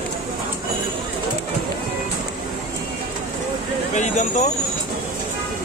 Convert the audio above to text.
এই দেন তো।